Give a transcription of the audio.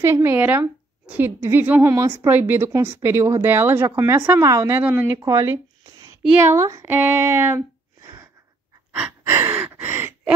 Enfermeira que vive um romance proibido com o superior dela, já começa mal, né, dona Nicole? E ela é.